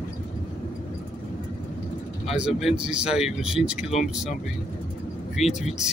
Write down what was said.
Mais ou menos isso aí, uns 20 quilômetros também. 20, 25.